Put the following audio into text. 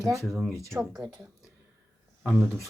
Bir sezon geçirdi. Çok kötü. Anladım.